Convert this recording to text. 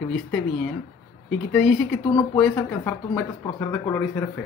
Que viste bien y que te dice que tú no puedes alcanzar tus metas por ser de color y ser feo.